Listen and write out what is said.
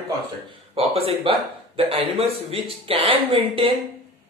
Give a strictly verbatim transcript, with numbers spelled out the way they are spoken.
Constant. वापस एक बार, the animals which can maintain.